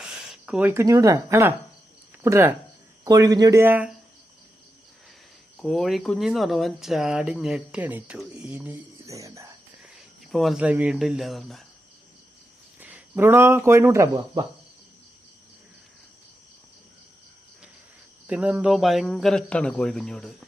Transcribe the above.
കോഴിക്കുഞ്ഞു വിടാ വേണ വിട്ടരാ. കോഴിക്കുഞ്ഞ് എവിടെയാ? കോഴിക്കുഞ്ഞിന്ന് പറഞ്ഞവൻ ചാടി ഞെട്ടി എണീറ്റു. ഇനി വേണ്ട, ഇപ്പൊ മനസ്സിലായി വീണ്ടും ഇല്ല പറഞ്ഞ. ബ്രൂണോ കോഴിനെ വിട്ടാ പോവാ വാ. ഇതിനെന്തോ ഭയങ്കര ഇഷ്ടമാണ് കോഴിക്കുഞ്ഞോട്.